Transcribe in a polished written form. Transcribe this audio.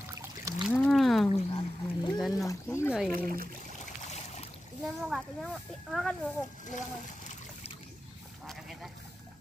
Ah, ganda ng kulay. Tignan mo ka, tignan mo. Eh, hawakan mo ko. Hawakan. Hawakan kita.